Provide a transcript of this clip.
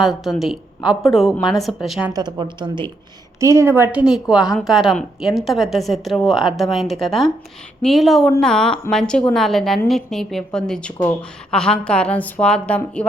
మారుతుంది. అప్పుడు మనసు ప్రశాంతత పడుతుంది. దీనిని బట్టి నీకు అహంకారం ఎంత పెద్ద శత్రువు అర్థమైంది కదా. నీలో ఉన్న మంచి గుణాలన్నింటినీ పెంపొందించుకో. అహంకారం, స్వార్థం.